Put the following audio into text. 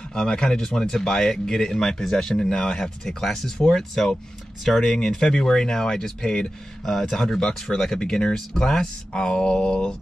I kind of just wanted to buy it, get it in my possession, and now I have to take classes for it. So starting in February now, I just paid, it's $100 for like a beginner's class. I'll